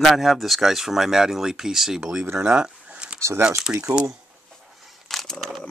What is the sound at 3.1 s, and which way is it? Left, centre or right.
Speech, right.